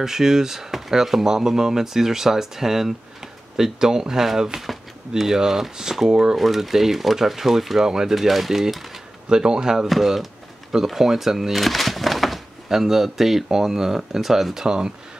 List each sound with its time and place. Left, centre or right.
0.0 s speech: centre
4.6 s speech: centre
6.3 s speech: centre
9.3 s speech: centre
9.8 s speech: centre
11.6 s a sound: centre
12.6 s speech: centre